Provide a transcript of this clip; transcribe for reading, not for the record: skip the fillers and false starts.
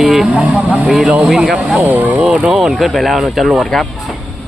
วีโลวินครับ โอ้โหโน่นขึ้นไปแล้วโน่นจรวดครับ